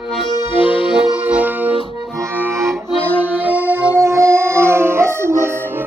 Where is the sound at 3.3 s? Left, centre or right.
Right.